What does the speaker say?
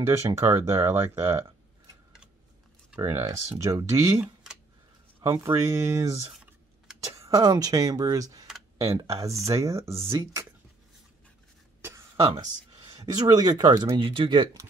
Condition card there. I like that. Very nice. Joe D. Humphreys, Tom Chambers, and Isaiah Zeke Thomas. These are really good cards. I mean, you do get